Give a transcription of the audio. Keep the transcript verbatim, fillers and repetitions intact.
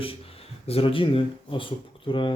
Z rodziny osób, które